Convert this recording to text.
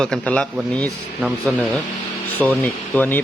กันทรลักษ์วันนี้นำเสนอโซนิกตัวนี้